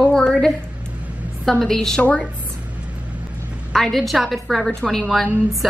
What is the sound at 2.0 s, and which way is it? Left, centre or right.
Speech, centre.